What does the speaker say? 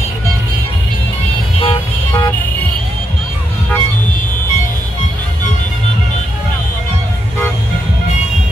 (no speech)